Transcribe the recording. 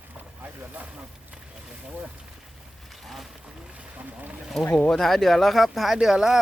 ท้ายเดือดแล้ว โอ้โห ท้ายเดือดแล้วครับ ท้ายเดือดแล้ว